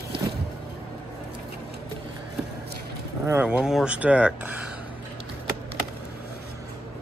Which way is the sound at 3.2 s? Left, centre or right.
Centre.